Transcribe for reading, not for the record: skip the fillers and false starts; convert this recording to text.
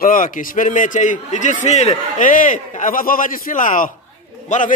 Ok, experimente aí e desfile. Ei, a vovó vai desfilar, ó. Bora ver.